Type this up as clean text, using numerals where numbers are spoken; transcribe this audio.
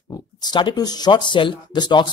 started to short sell the stocks.